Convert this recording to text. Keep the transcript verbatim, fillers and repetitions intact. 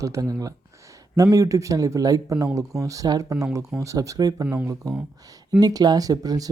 தங்கங்களா, நம்ம YouTube channel இப்போ like பண்ணவங்களுக்கும், share பண்ணவங்களுக்கும், subscribe பண்ணவங்களுக்கும், இன்றைக்கி கிளாஸ் எப்படி இருந்துச்சு?